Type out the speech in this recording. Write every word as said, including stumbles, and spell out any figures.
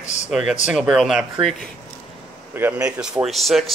We got single barrel Knob Creek. We got Maker's forty-six.